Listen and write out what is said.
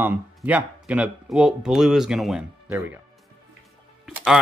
Yeah, blue is gonna win. There we go. All